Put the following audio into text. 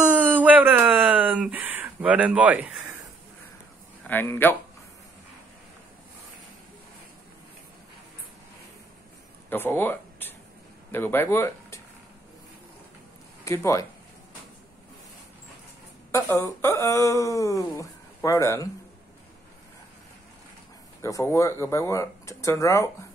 Well done. Well done, boy. And go. Go forward. Go backward. Good boy. Uh-oh, uh-oh. Well done. Go forward, go backward. Turn round.